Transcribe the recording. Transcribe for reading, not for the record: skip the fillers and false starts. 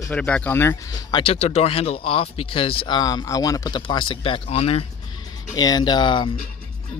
Put it back on there. I took the door handle off because I want to put the plastic back on there. And